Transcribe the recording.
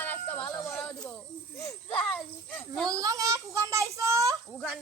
আজকে ভালো বড় দিব। রোল নং 1 উগান্ডা আইছো। উগান্ডা।